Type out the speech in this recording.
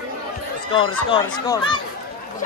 Score, score, score.